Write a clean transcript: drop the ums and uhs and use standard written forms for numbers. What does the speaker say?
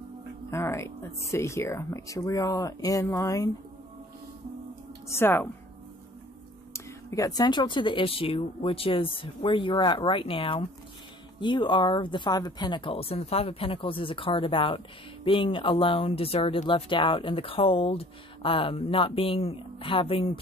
All right, let's see here. Make sure we're all in line. So we got central to the issue, which is where you're at right now. You are the Five of Pentacles, and the Five of Pentacles is a card about being alone, deserted, left out in the cold, not having